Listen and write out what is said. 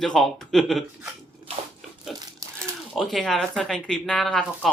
เจ้าของปึก โอเคค่ะ แล้วเจอกันคลิปหน้านะคะกล่อง